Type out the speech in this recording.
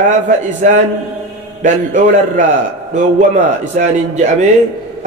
Gaafa isaan dhaldhoolarraa dhoowwamaa isaaniin je'amee.